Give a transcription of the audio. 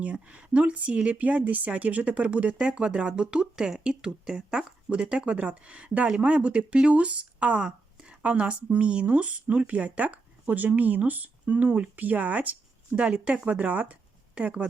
0,5 вже тепер буде t квадрат, бо тут t і тут t, так? Буде t квадрат. Далі має бути плюс а, а у нас мінус 0,5, так? Отже, мінус 0,5, далі t квадрат, t квадрат.